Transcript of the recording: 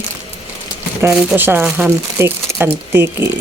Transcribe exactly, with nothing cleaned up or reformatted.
Galing to sa Hamtic Antique.